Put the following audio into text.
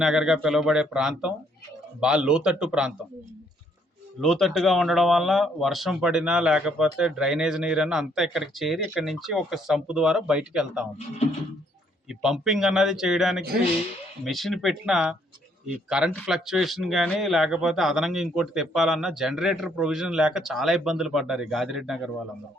నగర్గా పిలువబడే ప్రాంతం బాగా లోతట్టు ప్రాంతం. లోతట్టుగా ఉండడం వల్ల వర్షం పడినా లేకపోతే డ్రైనేజ్ నీరన్నా అంతా ఇక్కడికి చేరి ఇక్కడి నుంచి ఒక సంపు ద్వారా బయటికి వెళ్తూ ఉంది. ఈ పంపింగ్ అన్నది చేయడానికి మెషిన్ పెట్టిన ఈ కరెంట్ ఫ్లక్చుయేషన్ కానీ లేకపోతే అదనంగా ఇంకోటి తెప్పాలన్నా జనరేటర్ ప్రొవిజన్ లేక చాలా ఇబ్బందులు పడ్డారు ఈ గాదిరెడ్డి నగర్ వాళ్ళందరూ.